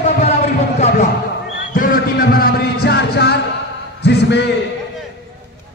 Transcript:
बराबरी का मुकाबला, दोनों टीमें बराबरी 4-4, जिसमें।